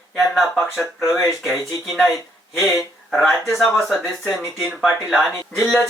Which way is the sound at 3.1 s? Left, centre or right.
Centre.